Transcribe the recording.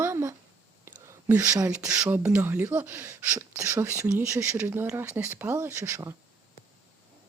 Мама. Мішель, ти що, обнагліла? Ти що, всю ніч очередной раз не спала, чи що?